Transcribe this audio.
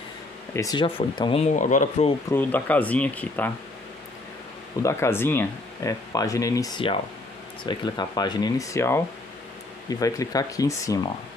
Esse já foi. Então vamos agora pro da casinha aqui, tá? O da casinha é página inicial. Você vai clicar página inicial e vai clicar aqui em cima, ó.